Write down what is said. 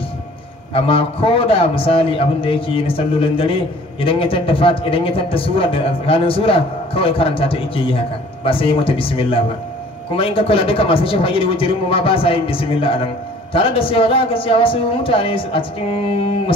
Amma ko da misali abin da yake na sallolin dare, idan ya tadda sura da tsakanin sura, kawai karanta ta yake yi haka, ba sai mata bismillah ba. Kuma in ka kula, duka masu shafa'i da wutirin mu ma ba sa yin bismillah a nan, tare da cewa za ka cewa wasu mutane a cikin.